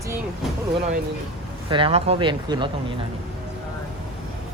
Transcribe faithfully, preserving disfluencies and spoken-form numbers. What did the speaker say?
จริงพวกหนูก็นอนในนี้ แสดงว่าเขาเวรคืนรถตรงนี้นะนี่ ใช่